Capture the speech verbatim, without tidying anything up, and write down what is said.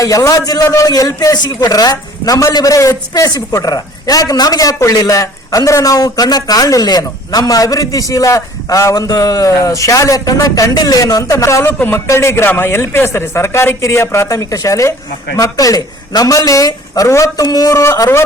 ಎಲ್ಲಾ ಜಿಲ್ಲಾದೊಳಗೆ L P S ಕೊಟ್ರ, ನಮ್ಮಲ್ಲಿ ಬರೀ H P S ಕೊಟ್ರ. ಯಾಕೆ ನಮ್ಗೆ ಯಾಕೆ ಕೊಡ್ಲಿಲ್ಲ ಅಂದ್ರೆ ನಾವು ಕಣ್ಣ ಕಾಣ್ಲಿಲ್ಲ ಏನು, ನಮ್ಮ ಅಭಿವೃದ್ಧಿಶೀಲ ಆ, ಒಂದು ಶಾಲೆ ಕಣ್ಣ ಕಂಡಿಲ್ಲ ಏನು ಅಂತ. ತಾಲೂಕು ಮಕ್ಕಳ್ಳಿ ಗ್ರಾಮ, L P S ರೀ, ಸರ್ಕಾರಿ ಕಿರಿಯ ಪ್ರಾಥಮಿಕ ಶಾಲೆ ಮಕ್ಕಳ್ಳಿ. ನಮ್ಮಲ್ಲಿ ಅರವತ್ತ್ ಮೂರು ಅರವತ್.